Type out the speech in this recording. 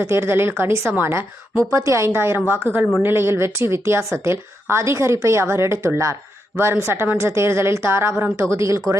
தேர்தலில் கணிசமான 35,000 வாக்குகள் முன்னிலையில் வெற்றி வித்தியாசத்தில் அதிகரிப்பை அவர் எடுத்துள்ளார். வரும் சட்டமன்ற தேர்தலில் தாராபுரம் தொகுதியில் குறை.